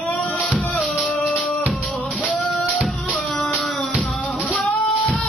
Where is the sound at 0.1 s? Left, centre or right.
Left.